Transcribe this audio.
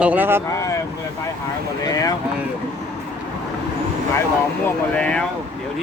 ตกแล้วครับ ตายหายหมดแล้ว ขายของม่วงหมดแล้ว เดี๋ยวที่